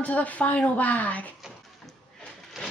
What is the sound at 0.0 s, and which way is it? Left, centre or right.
Speech, left.